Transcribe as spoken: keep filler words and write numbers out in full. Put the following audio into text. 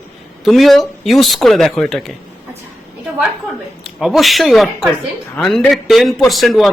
তুমিও ইউজ করে দেখো এটাকে। আচ্ছা, এটা ওয়ার্ক করবে? অবশ্যই ওয়ার্ক করবে, hundred ten percent work.